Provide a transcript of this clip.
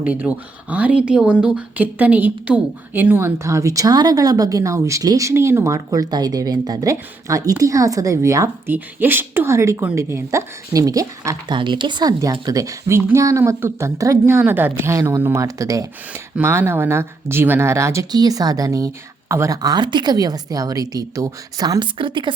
ಆ ರೀತಿಯ ಒಂದು ಕೆತ್ತನೆ ಇತ್ತು ಎನ್ನುವಂತಹ ವಿಚಾರಗಳ ಬಗ್ಗೆ ನಾವು ವಿಶ್ಲೇಷಣೆಯನ್ನು ಮಾಡ್ಕೊಳ್ತಾ ಇದ್ದೇವೆ ಅಂತಾದರೆ, ಆ ಇತಿಹಾಸದ ವ್ಯಾಪ್ತಿ ಎಷ್ಟು ಹರಡಿಕೊಂಡಿದೆ ಅಂತ ನಿಮಗೆ ಅರ್ಥ ಆಗಲಿಕ್ಕೆ ಸಾಧ್ಯ ಆಗ್ತದೆ. ವಿಜ್ಞಾನ ಮತ್ತು ತಂತ್ರಜ್ಞಾನದ ಅಧ್ಯಯನವನ್ನು ಮಾಡ್ತದೆ. ಮಾನವನ ಜೀವನ, ರಾಜಕೀಯ ಸಾಧನೆ, ಅವರ ಆರ್ಥಿಕ ವ್ಯವಸ್ಥೆ ಯಾವ ರೀತಿ ಇತ್ತು, ಸಾಂಸ್ಕೃತಿಕ.